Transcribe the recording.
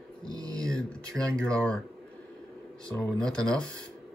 Yeah, triangular, so not enough.